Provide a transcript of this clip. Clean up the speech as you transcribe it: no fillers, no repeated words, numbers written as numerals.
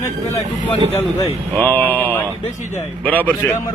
પેલા તૂટવાની ચાલુ થઈ. માટી બેસી જાય. બરાબર છે. ડામર.